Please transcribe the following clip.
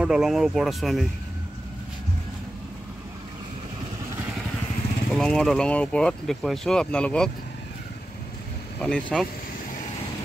দলঙৰ ওপৰত আছোঁ আমি। কলঙৰ দলঙৰ ওপৰত দেখুৱাইছোঁ আপোনালোকক। পানী চাওক।